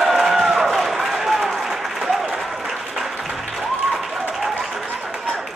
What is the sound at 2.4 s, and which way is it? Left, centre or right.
Applause, centre.